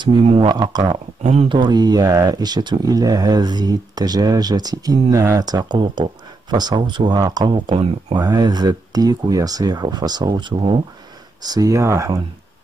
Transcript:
أتمم وأقرأ. انظري يا عائشة إلى هذه الدجاجة إنها تقوق فصوتها قوق، وهذا الديك يصيح فصوته صياح.